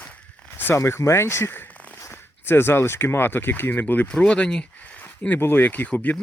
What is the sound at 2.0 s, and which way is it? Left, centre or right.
Speech, left.